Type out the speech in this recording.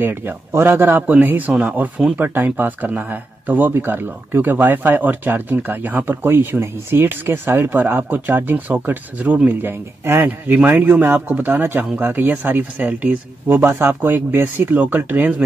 Late जाओ। और अगर आपको नहीं सोना और फोन पर टाइम पास करना है तो वो भी कर लो, क्योंकि वाईफाई और चार्जिंग का यहाँ पर कोई इशू नहीं। सीट्स के साइड पर आपको चार्जिंग सॉकेट्स जरूर मिल जाएंगे। And remind you, मैं आपको बताना चाहूंगा कि ये सारी फैसिलिटीज वो बस आपको एक basic local train में।